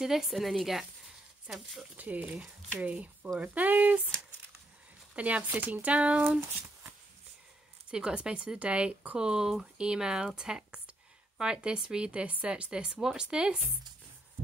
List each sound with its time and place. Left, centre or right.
0.0 s a woman's voice: centre
2.0 s speech: right
5.1 s speech: right
5.5 s speech: right
7.9 s speech: right